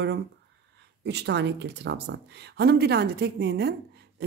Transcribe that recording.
3 tane ikili trabzan. Hanım dilenci tekniğinin.